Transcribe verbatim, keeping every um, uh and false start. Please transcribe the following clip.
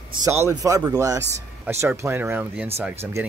Solid fiberglass. I started playing around with the inside because I'm getting